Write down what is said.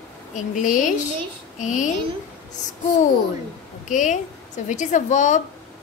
English in school. Okay. So which is a verb?